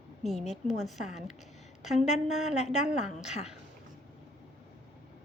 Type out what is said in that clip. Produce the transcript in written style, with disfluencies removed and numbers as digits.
มีเม็ดมวลสาร ทั้งด้านหน้าและด้านหลังค่ะ